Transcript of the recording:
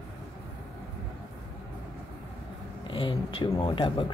And 2 more double